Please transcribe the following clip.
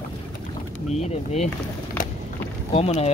Mire, ve cómo nos